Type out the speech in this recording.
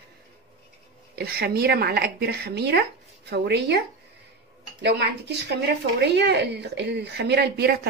الخميره معلقه كبيرة خميره فورية. لو ما عندكيش خميره فورية، الخميره البيره.